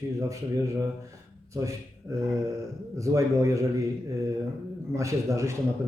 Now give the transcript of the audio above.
Zawsze wie, że coś złego, jeżeli ma się zdarzyć, to na pewno.